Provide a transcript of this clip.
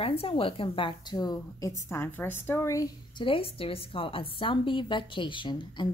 Friends, and welcome back to It's Time for a Story. Today's story is called A Zombie Vacation, and